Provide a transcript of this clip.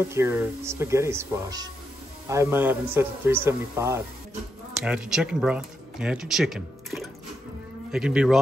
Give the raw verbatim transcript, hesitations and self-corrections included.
Cook your spaghetti squash. I have my oven set to three seventy-five. Add your chicken broth. Add your chicken. It can be raw.